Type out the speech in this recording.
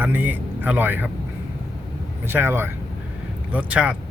านนี้อร่อยครับ ไม่ใช่อร่อย รสชาติ